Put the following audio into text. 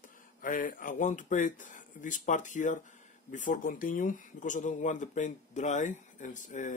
I want to paint this part here before continue because I don't want the paint dry and